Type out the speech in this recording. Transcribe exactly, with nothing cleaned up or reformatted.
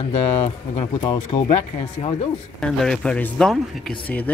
And uh, I'm gonna put our scope back and see how it goes. And the repair is done. You can see there.